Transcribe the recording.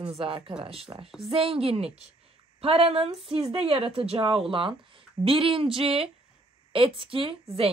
Arkadaşlar. Zenginlik. Paranın sizde yaratacağı olan birinci etki zenginlik.